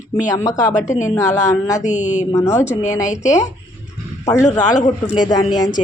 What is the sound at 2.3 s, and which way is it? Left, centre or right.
Speech, centre.